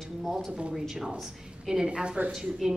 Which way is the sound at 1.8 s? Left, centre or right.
Right.